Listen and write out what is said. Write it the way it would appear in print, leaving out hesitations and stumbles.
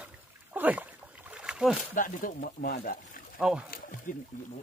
Okay. Oh, Da dito mada. Oh.